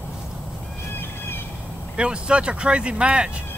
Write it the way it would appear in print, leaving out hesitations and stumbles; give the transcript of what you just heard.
It was such a crazy match.